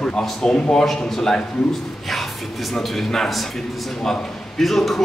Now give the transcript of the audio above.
Auch stonewashed und so leicht used. Ja, Fit ist natürlich nice. Fit ist in Ordnung. Bisschen